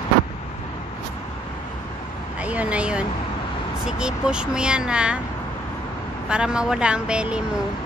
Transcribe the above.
Ayun, ayun. Sige, push mo yan ha. Para mawala ang belly mo.